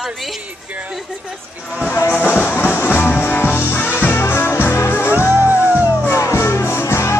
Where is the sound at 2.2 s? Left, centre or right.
Left.